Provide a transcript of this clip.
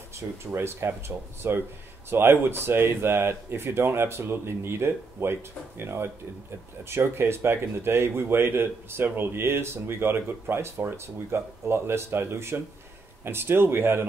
To raise capital. So I would say that if you don't absolutely need it, wait. You know, at Showwcase back in the day, we waited several years and we got a good price for it, so we got a lot less dilution, and still we had an